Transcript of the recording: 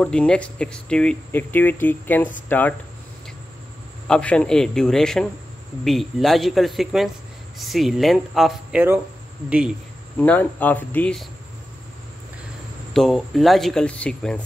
The next activity can start. Option A, duration, B, logical sequence, C, length of arrow, D, none of these. तो logical sequence.